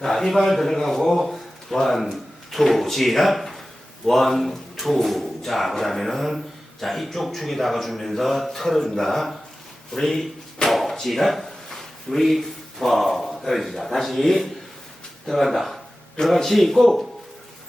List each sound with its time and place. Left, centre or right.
0.0 s a man's voice: centre
10.7 s drawer open or close: centre
11.1 s a man's voice: centre
11.4 s a sound: centre
12.3 s a man's voice: centre